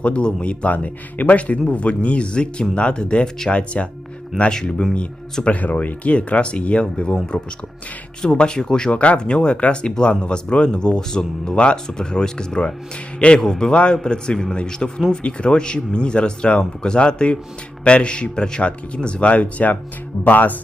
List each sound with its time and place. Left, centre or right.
0.0 s speech: left
0.7 s speech: left
4.9 s speech: left
8.3 s speech: left
8.9 s speech: left
20.2 s speech: left